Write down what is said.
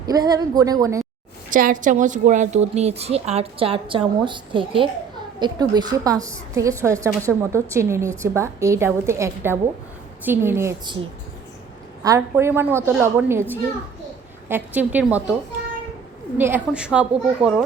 এভাবে আমি গুনে গুনে 4 চামচ গুঁড়ার দুধ নিয়েছি আর 4 চামচ থেকে একটু বেশি 5 থেকে 6 চামচের মতো চিনি নিয়েছি, বা এই ডাবুতে এক ডাবু চিনি নিয়েছি। আর পরিমাণ মতো লবণ নিয়েছি 1 চিমটির মতো। নিয়ে এখন সব উপকরণ।